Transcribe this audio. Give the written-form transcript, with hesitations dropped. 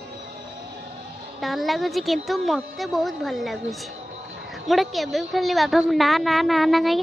ଡର ଲାଗୁଛି, କିନ୍ତୁ ମୋତେ ବହୁତ ଭଲ ଲାଗୁଛି। ମୁଁ କେବେ ବି ଖେଳିଲି, ବାପା ନା ନା ନା ନା କାହିଁକି।